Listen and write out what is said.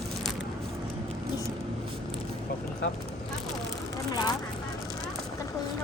ขอบคุณครับ ได้มาแล้ว กระทง